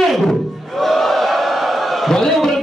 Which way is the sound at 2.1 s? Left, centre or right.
Centre.